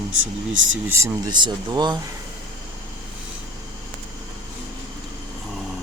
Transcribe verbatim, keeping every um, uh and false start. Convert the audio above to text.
двісті вісімдесят два.